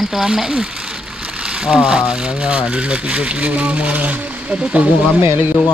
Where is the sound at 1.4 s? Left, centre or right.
Right.